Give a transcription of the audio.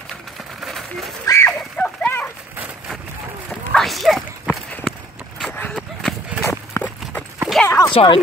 Ah, it's so fast! Oh shit! I can't Sorry.